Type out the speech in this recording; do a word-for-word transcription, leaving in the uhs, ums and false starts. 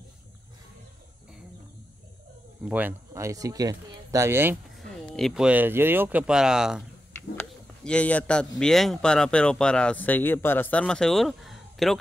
Bueno, ahí sí que está bien. Sí. Y pues yo digo que para... Ya, ya está bien, para, pero para seguir, para estar más seguro, creo que